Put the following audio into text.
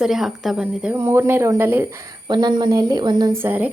ಸರಿ ಹಾಕ್ತಾ ಬಂದಿದ್ದೇವೆ. ಮೂರನೇ ರೌಂಡಲ್ಲಿ ಒಂದೊಂದು ಮನೆಯಲ್ಲಿ ಒಂದೊಂದು ಸ್ಯಾರಿ.